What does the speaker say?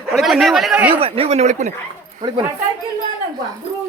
ಒಳಗೆ ಬನ್ನಿ, ನೀವು ಬನ್ನಿ, ಒಳಗೆ ಬನ್ನಿ, ಒಳಗೆ ಬನ್ನಿ.